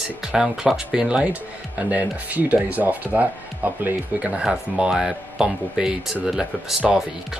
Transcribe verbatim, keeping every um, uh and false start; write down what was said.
Clown clutch being laid, and then a few days after that I believe we're going to have my bumblebee to the leopard Pastave.